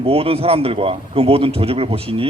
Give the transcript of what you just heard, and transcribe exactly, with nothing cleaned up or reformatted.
모든 사람들과 그 모든 조직을 보시니.